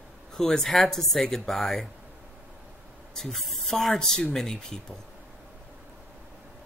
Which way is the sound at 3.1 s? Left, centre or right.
Centre.